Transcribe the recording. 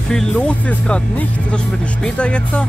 Viel los ist gerade nicht, das ist schon ein bisschen später jetzt.